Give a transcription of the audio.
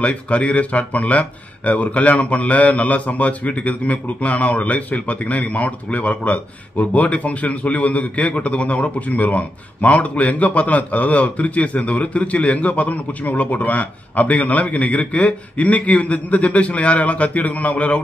Life கரியரே start பண்ணல, ஒரு கல்யாணம் பண்ணல, நல்லா சம்பாதிச்சு வீட்டுக்கு எதுக்குமே கொடுக்கல. ஆனால் அவரோட லைஃப் ஸ்டைல் பார்த்தீங்கன்னா இன்னைக்கு மாவட்டத்துக்குள்ளே வரக்கூடாது. ஒரு பர்த்டே ஃபங்க்ஷன் சொல்லி வந்து கேக் வெட்டத்துக்கு வந்தா கூட புடிச்சுன்னு போயிருவாங்க. மாவட்டத்துக்குள்ள எங்க பார்த்தாலும், அதாவது அவர் திருச்சியை சேர்ந்தவர், திருச்சியில எங்க பார்த்தாலும் புடிச்சுமே உள்ள போட்டுருவேன் அப்படிங்கிற நிலைமைக்கு இன்னைக்கு இருக்கு. இன்னைக்கு இந்த ஜென்ரேஷன்ல யாரெல்லாம் கத்தி எடுக்கணும்,